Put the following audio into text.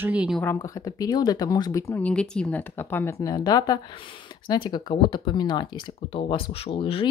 Сожалению, в рамках этого периода это может быть, ну, негативная такая памятная дата. Знаете, как кого-то поминать, если кто-то у вас ушел из жизни.